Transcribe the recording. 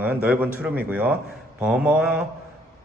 넓은 투룸이고요. 범어.